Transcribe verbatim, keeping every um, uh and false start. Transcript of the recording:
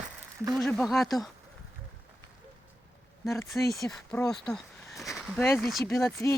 Дуже багато нарцисів, просто безліч і білоцвітів.